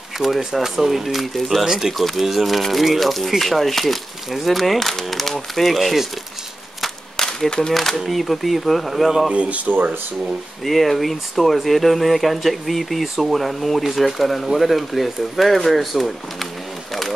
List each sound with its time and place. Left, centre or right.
0.2 s speech: centre
6.8 s a sound: centre
7.9 s speech: centre
9.3 s speech: right
9.7 s speech: right
10.6 s speech: centre